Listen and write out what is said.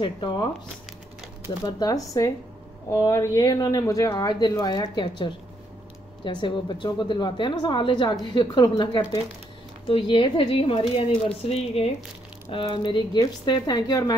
Tops ज़बरदस्त से। और ये उन्होंने मुझे आज दिलवाया कैचर, जैसे वो बच्चों को दिलवाते हैं ना साल जाके कोरोना कहते हैं। तो ये थे जी हमारी एनिवर्सरी के मेरी गिफ्ट्स थे। Thank you. और मैं।